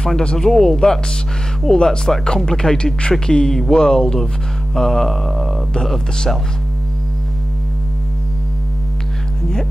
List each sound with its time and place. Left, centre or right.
0.0 s speech: centre